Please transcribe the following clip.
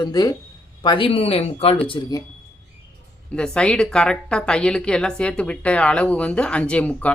வந்து 13.75 வச்சுருக்கேன். இந்த சைடு கரெக்டாக தையலுக்கு எல்லாம் சேர்த்து விட்ட அளவு வந்து 5.75.